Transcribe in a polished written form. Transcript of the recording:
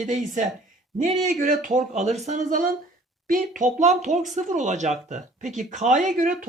Ise nereye göre tork alırsanız alın bir toplam tork sıfır olacaktı. Peki K'ya göre